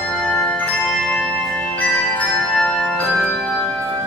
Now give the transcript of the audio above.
(no speech)